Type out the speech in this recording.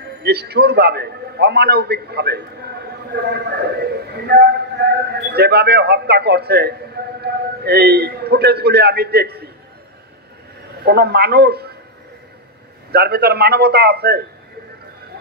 নিষ্ঠুরভাবে, অমানবিকভাবে যেভাবে হত্যা করছে, এই ফুটেজগুলি আমি দেখছি। কোনো মানুষ যার ভিতর মানবতা আছে।